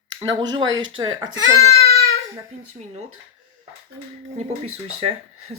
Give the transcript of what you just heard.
Nałożyła jeszcze acetonu na 5 minut. Nie popisuj się.